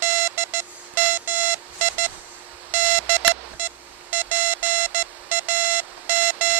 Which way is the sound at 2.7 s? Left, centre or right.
Right.